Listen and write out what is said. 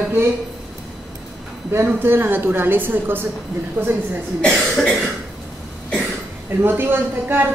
Que vean ustedes la naturaleza de las cosas que se decían. El motivo de esta carta.